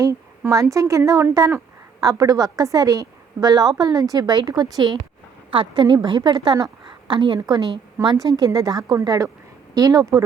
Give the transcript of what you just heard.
మంచం కింద ఉంటాను, అప్పుడు ఒక్కసారి లోపల నుంచి బయటకు వచ్చి అత్తని భయపెడతాను అని అనుకొని మంచం కింద దాక్కుంటాడు. ఈలోపు.